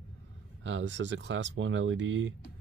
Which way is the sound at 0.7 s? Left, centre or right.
Right.